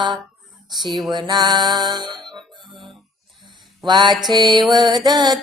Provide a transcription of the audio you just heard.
शिवनाम. वाचे वदता.